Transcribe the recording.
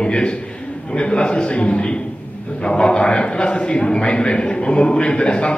Gheț, dom'le, te lasă să intri la Batarea, te lasă să intri, nu mai intri aici. Și pe urmă, lucruri interesante.